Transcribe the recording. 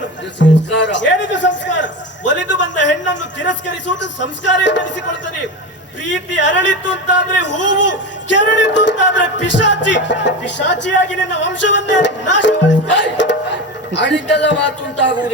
ಇದು ಸಂಸ್ಕಾರ. ಏನಿದು ಸಂಸ್ಕಾರ? ಒಲಿದು ಬಂದ ಹೆಣ್ಣನ್ನು ತಿರಸ್ಕರಿಸುವುದು ಸಂಸ್ಕಾರ ಎಂದೆನಿಸಿಕೊಳ್ಳುತ್ತದೆ. ಪ್ರೀತಿ ಅರಳಿತು ಅಂತಾದ್ರೆ ಹೂವು, ಕೆರಳಿತು ಅಂತಾದ್ರೆ ಪಿಶಾಚಿ. ಪಿಶಾಚಿಯಾಗಿ ನಿನ್ನ ವಂಶವನ್ನೇ ನಾಶಗೊಳಿಸ್ತದೆ. ಆಡಿದ್ದೆಲ್ಲ ಮಾತು ಉಂಟಾಗುವುದು.